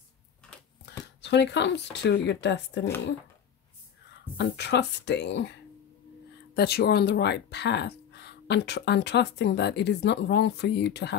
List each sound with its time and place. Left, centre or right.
0.4 s a sound: centre
1.2 s speech: left
4.4 s speech: left